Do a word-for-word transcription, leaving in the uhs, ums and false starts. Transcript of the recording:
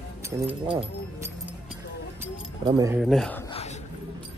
Can't even lie. But I'm in here now.